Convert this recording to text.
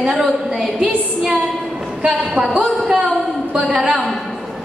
Народная песня «Как по горкам, по горам».